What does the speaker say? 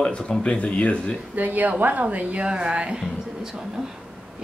What's the complaint? The ears, is it? The ear, one of the ear, right? Is it this one? No?